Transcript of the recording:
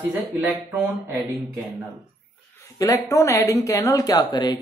चीज है electron adding canal. Electron adding canal क्या करेगी?